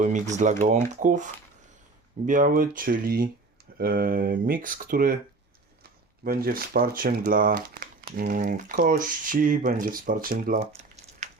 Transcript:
Miks dla gołąbków biały, czyli miks, który będzie wsparciem dla kości, będzie wsparciem dla